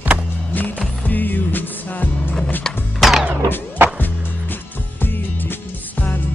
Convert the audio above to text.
Need to feel you inside me. Got to feel you deep inside.